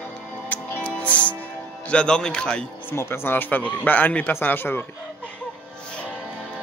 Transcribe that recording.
J'adore Necraï, c'est mon personnage favori. Ben, un de mes personnages favoris.